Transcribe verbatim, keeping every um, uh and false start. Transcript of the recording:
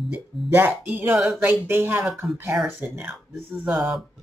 That, you know, like they have a comparison now. This is a